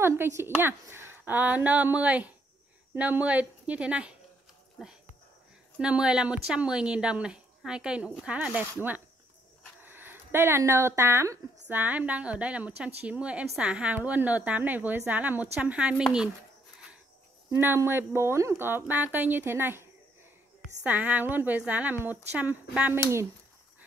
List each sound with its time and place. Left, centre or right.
0.0 s a woman's voice: right; by 4.2 s centre
5.8 s speech: centre
9.8 s speech: right
11.7 s a woman's voice: right
17.5 s speech: right
20.8 s a woman's voice: right